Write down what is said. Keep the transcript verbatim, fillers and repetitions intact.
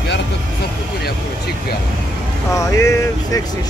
Arată cu zaputurii acolo, ce cu ea? A, e sexy.